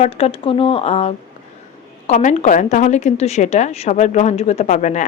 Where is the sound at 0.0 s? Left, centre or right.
Left.